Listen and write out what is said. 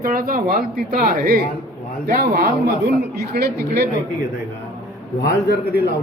पितळाचा वाल तिथं आहे. त्या वालमधून इकडे तिकडे ऐकी घेत आहे का? वाल जर कधी लावला.